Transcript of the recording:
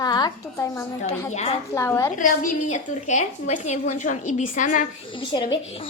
Tak, tutaj mamy To ja Flower. Robię miniaturkę. Właśnie włączyłam Ibisana. Ibisie robię.